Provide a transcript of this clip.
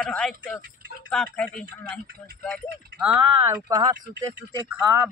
है तो का करी, हम ही कुल करी। हाँ, उ कहा सुते सुते खा।